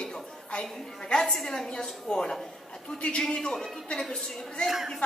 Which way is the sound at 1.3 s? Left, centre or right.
Centre.